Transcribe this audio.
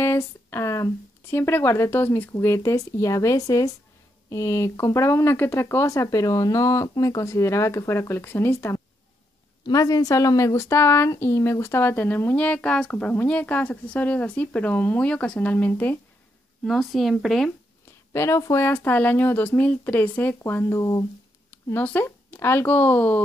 Siempre guardé todos mis juguetes y a veces compraba una que otra cosa, pero no me consideraba que fuera coleccionista. Más bien solo me gustaban y me gustaba tener muñecas, comprar muñecas, accesorios así, pero muy ocasionalmente, no siempre. Pero fue hasta el año 2013 cuando, no sé, algo